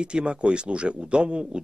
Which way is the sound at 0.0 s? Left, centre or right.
Right.